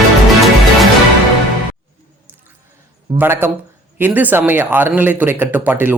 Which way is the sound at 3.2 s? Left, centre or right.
Right.